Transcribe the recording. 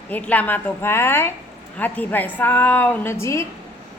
એટલામાં તો ભાઈ હાથીભાઈ સાવ નજીક.